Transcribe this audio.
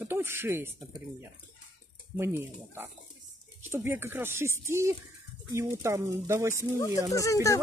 Потом в 6, например. Мне вот так вот. Чтоб я как раз с 6 и вот там до 8. Ну, ты тоже.